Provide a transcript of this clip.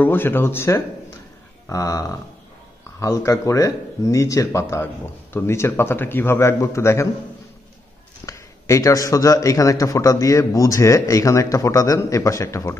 করব সেটা হচ্ছে হালকা করে নিচের পাতা আঁকবো। তো নিচের পাতাটা কিভাবে আঁকবো একটু দেখেন। এইটার সোজা এইখানে একটা ফোঁটা দিয়ে বুঝে এইখানে একটা ফোঁটা দেন, এই পাশে একটা ফোঁটা।